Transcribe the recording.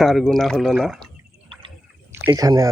আর গোনা হলো না। এখানে।